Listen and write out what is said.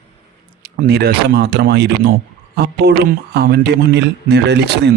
നിരാശ മാത്രമായിരുന്നു അപ്പോഴും അവന്റെ മുന്നിൽ നിഴലിച്ചു.